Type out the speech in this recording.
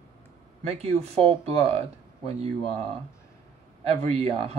Make you 4 blood when you every